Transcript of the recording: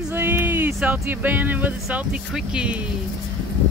Salty Abandon with a salty quickie.